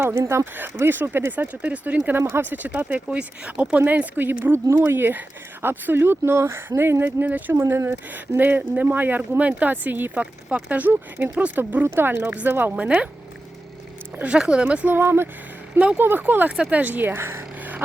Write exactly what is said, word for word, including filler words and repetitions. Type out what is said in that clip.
Він там вийшов п'ятдесят чотири сторінки, намагався читати якоїсь опонентської, брудної, абсолютно не, не, не на чому не, не, не має аргументації, факт, фактажу. Він просто брутально обзивав мене жахливими словами. В наукових колах це теж є.